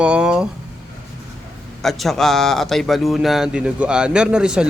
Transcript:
At saka atay balunan, dinuguan. Meron na rin sa